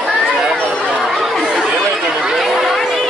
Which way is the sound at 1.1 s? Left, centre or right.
Centre.